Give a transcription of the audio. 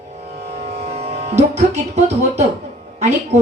दुःख कितपत होतं आणि.